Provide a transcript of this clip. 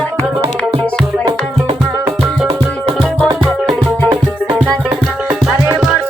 ঘর বাঁধিতে সবাই জানে না, দুইজনের মন এক হইলে কিছু লাগে না। আরে।